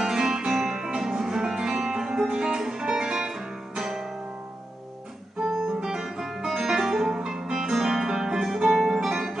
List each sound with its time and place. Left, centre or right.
0.0 s music: centre
5.5 s music: centre